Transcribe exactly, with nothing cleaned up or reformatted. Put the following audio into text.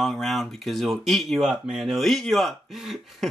Round because it'll eat you up, man. It'll eat you up.